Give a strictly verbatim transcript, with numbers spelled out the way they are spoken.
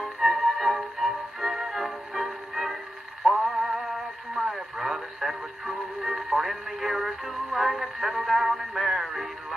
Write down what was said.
What my brother said was true, for in a year or two I had settled down and married.